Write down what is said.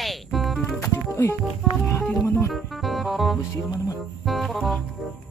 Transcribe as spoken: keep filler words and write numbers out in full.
Eh, hati teman-teman. Besi teman-teman.